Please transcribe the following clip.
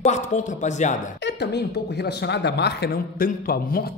Quarto ponto, rapaziada, é também um pouco relacionado à marca, não tanto à moto.